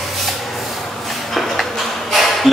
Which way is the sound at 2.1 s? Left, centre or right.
Centre.